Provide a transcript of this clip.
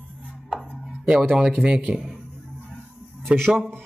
E a outra onda que vem aqui. Fechou?